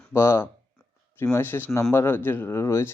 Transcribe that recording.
বা premises number যে রয়েছে।